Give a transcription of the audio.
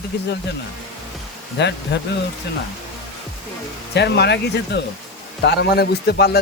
কিছু চলছে না, ঝাড় ঝাঁপে উঠছে না, স্যার মারা গেছে তো। তার মানে বুঝতে পারলে।